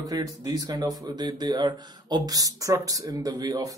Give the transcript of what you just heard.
Bureaucrats, these kind of, they are obstructs in the way of